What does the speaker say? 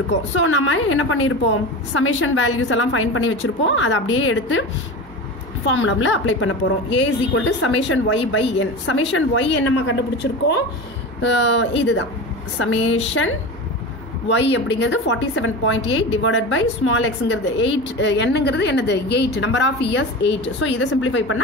இருக்கும். ஸோ நம்ம என்ன பண்ணியிருப்போம்? சமேஷன் வேல்யூஸ் எல்லாம் ஃபைன் பண்ணி வச்சுருப்போம். அதை அப்படியே எடுத்து ஃபார்முலாவில் அப்ளை பண்ண போகிறோம். A is equal to summation y by n. Summation y என்னம்மா கண்டுபிடிச்சிருக்கோம்? இதுதான் சமேஷன் ஒய் அப்படிங்கிறது 47.8 divided by small எக்ஸுங்கிறது 8, என்னங்கிறது என்னது? 8, number of years 8. So இதை சிம்பிளிஃபை பண்ணால்.